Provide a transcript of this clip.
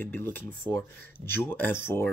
Be looking for